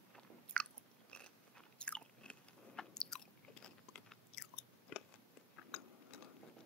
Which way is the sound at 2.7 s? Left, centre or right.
Left.